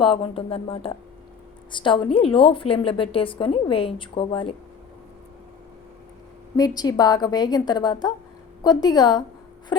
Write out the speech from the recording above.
బాగుంటుందన్నమాట. స్టవ్ని లో ఫ్లేమ్లో పెట్టేసుకొని వేయించుకోవాలి. మిర్చి బాగా వేగిన తర్వాత కొద్దిగా.